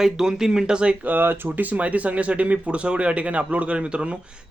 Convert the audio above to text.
काही 2-3 मिनिटाचा एक छोटीशी माहिती सांगण्यासाठी मी पुढचा व्हिडिओ या ठिकाणी अपलोड करेन मित्रांनो.